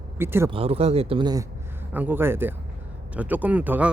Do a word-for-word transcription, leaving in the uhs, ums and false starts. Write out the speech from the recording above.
밑으로 바로 가기 때문에 안고 가야 돼요. 저 조금 더 가.